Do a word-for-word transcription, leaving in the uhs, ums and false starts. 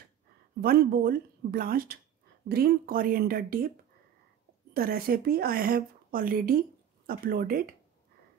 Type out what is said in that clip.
One bowl blanched green coriander dip. The recipe I have already uploaded.